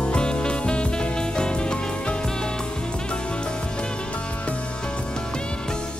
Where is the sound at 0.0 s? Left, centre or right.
Left.